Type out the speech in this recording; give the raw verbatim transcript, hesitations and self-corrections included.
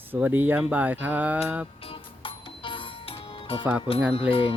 สวัสดียามบ่ายครับ ขอฝากผลงานเพลง